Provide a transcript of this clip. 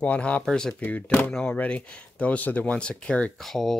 Quadhoppers, if you don't know already, those are the ones that carry coal.